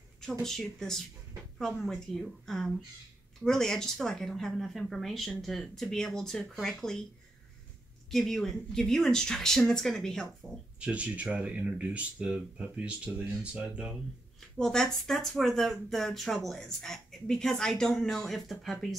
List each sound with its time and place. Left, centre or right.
0.2 s speech: centre
8.1 s speech: centre
10.4 s speech: right
10.8 s speech: centre
14.6 s speech: centre